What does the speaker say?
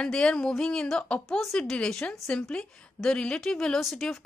And they are moving in the opposite direction. Simply the relative velocity of